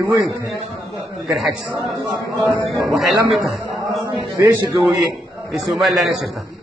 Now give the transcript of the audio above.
Weynka Garxajis waxay la mid tahay beesha Gabooye ee Somaliland ee shirta.